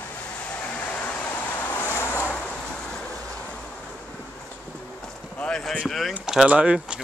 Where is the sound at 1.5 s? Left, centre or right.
Left.